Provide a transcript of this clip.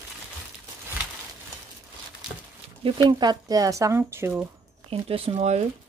You can cut the sangchu into small